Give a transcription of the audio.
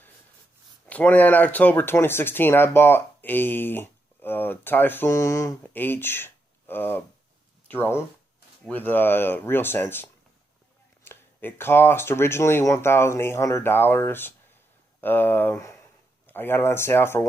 29 October 2016, I bought a Typhoon H drone with a RealSense. It cost originally $1,800. I got it on sale for